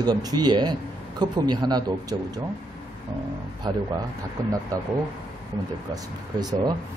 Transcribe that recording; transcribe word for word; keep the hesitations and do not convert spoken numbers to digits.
지금 주위에 거품이 하나도 없죠, 그죠? 어, 발효가 다 끝났다고 보면 될 것 같습니다. 그래서.